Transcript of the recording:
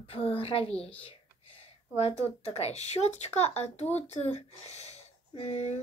Бровей. Вот тут такая щеточка, а тут.